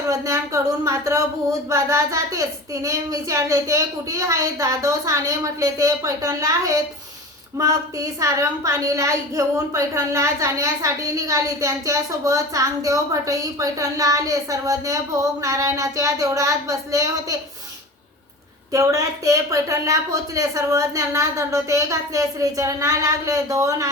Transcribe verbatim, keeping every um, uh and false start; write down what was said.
सर्वज्ञांकडून मात्र भूत बाधा जातेच. तिने विचारले, ते कुठे आहेत? दादोसाने म्हटले, ते पैठणला आहेत. मग ती सारंगपाणीला घेऊन पैठणला जाण्यासाठी निघाली. त्यांच्यासोबत चांगदेव भटही पैठणला आले. सर्वज्ञ भोग नारायणाच्या देवळात बसले होते. तेवढ्यात ते पैठणला पोचले. सर्वज्ञांना दंडोते घातले. श्रीचरणा लागले. दोन.